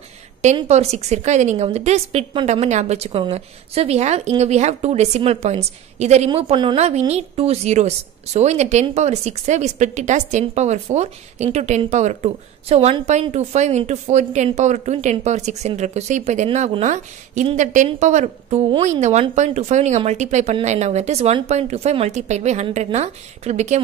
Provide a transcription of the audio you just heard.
10 power 6 இருக்கா? இதை நீங்கள் வந்துட்டு ஸ்ப்ளிட் பண்ணுற மாதிரி ஞாபகம் வச்சுக்கோங்க. So we have இங்கே we have two decimal points. இதை ரிமூவ் பண்ணோன்னா we need two zeros. So இந்த 10 power 6-ஐ we split it as 10 power 4 into 10 power 2. So 1.25 into 4 10 power 2 10 power 6 இருக்குது. ஸோ இப்போ இது என்ன ஆகும்னா, இந்த 10 பவர் 2வும் இந்த 1.25 நீங்கள் மல்டிப்ளை பண்ணால் என்ன ஆகும்? That is 1.25 multiply by 100னா it will become.